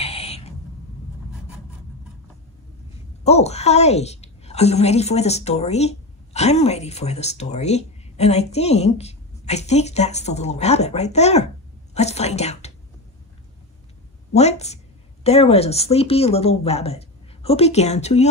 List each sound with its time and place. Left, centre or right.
0.0 s a sound: centre
3.3 s a woman's voice: centre
14.3 s a woman's voice: centre